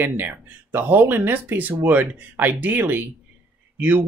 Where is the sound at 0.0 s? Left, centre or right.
Right.